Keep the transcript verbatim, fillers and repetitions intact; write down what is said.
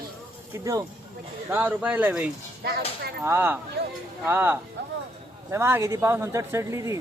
किती देऊ? दहा रुपयाला आहे बाई. हा हा, लय मागे ती पावसान चट चढली ती.